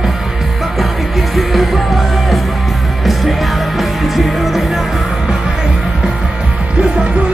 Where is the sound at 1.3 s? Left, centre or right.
Centre.